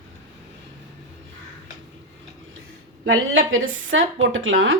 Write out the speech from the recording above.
நல்லா பெருசாக போட்டுக்கலாம்.